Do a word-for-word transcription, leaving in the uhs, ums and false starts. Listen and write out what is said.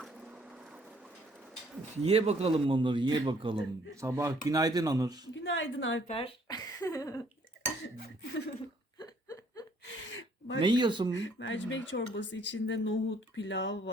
Ye bakalım Onur, ye bakalım. Sabah günaydın Onur. Günaydın Alper. Bak, Ne yiyorsun? Mercimek çorbası, içinde nohut, pilav.